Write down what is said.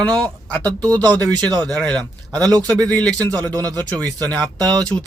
आता तो जाऊ द्या, विषय जाऊ द्या राहिला. आता लोकसभेचं इलेक्शन चालू आहे 2024चं आणि आता.